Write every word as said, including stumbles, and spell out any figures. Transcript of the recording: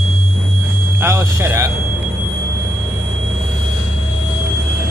Oh, shut up.